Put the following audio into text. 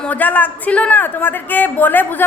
মজা লাগছিল না তোমাদেরকে বলে বোঝানো।